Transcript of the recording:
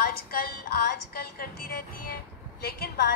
आजकल आजकल करती रहती हैं, लेकिन बाद।